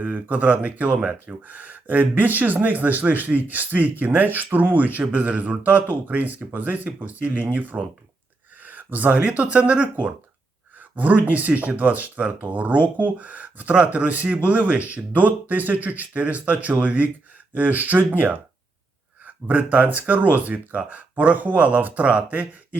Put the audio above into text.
Квадратних кілометрів. Більшість з них знайшли свій кінець, штурмуючи без результату українські позиції по всій лінії фронту. Взагалі-то це не рекорд. В грудні-січні 24-го року втрати Росії були вищі – до 1400 чоловік щодня. Британська розвідка порахувала втрати і